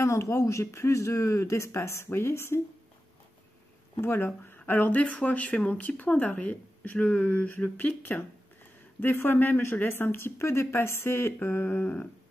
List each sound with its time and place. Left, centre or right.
0.0 s speech: left
4.0 s speech: left